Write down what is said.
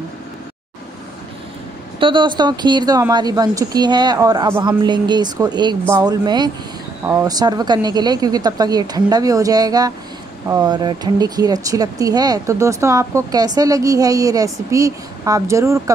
तो दोस्तों खीर तो हमारी बन चुकी है और अब हम लेंगे इसको एक बाउल में और सर्व करने के लिए, क्योंकि तब तक ये ठंडा भी हो जाएगा और ठंडी खीर अच्छी लगती है। तो दोस्तों आपको कैसे लगी है ये रेसिपी, आप ज़रूर।